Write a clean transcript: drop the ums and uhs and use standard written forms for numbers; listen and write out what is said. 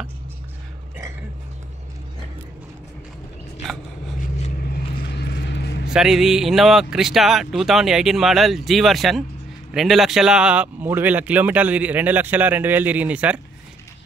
Sir ఇది Innova Crysta 2018 model G version, 2,03,000 కిలోమీటర్లు, 2,02,000 తిరిగింది సార్.